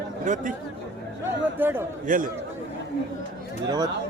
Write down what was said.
27. 7.